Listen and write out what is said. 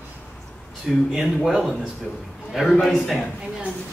to end well in this building. Everybody stand. Amen.